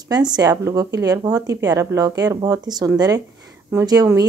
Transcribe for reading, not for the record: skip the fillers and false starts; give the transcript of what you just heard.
Suspense है आप लोगों के लिए और बहुत ही प्यारा ब्लॉग है और बहुत ही सुंदर है। मुझे उम्मीद।